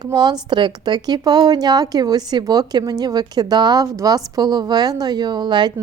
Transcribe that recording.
Монстрик, такі пагоняки в усі боки мені викидав, 2,5, ледь.